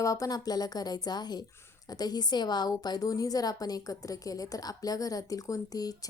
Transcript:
पण आपल्याला करायचा आहे. आता ही सेवा उपाय दोन्ही जर आपण एकत्र केले तर आपल्या घरातील कोणतीही इच्छा.